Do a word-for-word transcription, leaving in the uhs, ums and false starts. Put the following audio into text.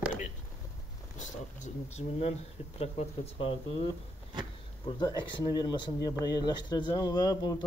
Bir cibindən bir prokladka çıxardıb burada əksinə verməsin deyə bura yerləşdirəcəm və burada.